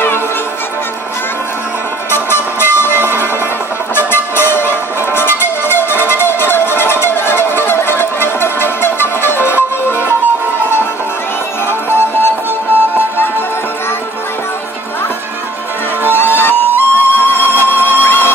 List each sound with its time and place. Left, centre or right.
2.0 s music: left
11.6 s music: left
16.1 s music: left